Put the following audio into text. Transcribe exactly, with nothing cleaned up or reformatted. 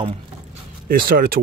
Um, it started to